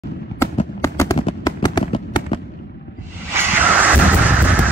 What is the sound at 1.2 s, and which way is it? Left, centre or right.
Fireworks, centre.